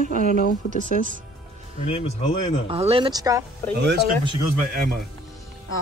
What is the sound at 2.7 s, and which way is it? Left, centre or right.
Speech, right.